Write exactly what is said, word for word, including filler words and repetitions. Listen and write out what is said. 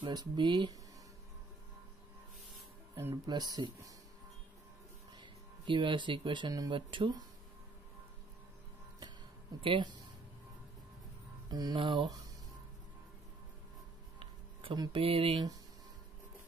Plus B and plus C. Give as equation number two. Okay, now comparing.